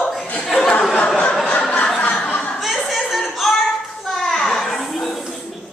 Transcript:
This is an art class.